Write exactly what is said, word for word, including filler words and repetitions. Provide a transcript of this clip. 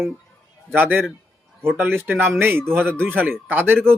যাদের ভোটার লিস্টে নাম নেই দু হাজার দুই সালে, তাদেরকেও।